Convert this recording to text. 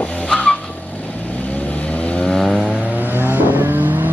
(no speech)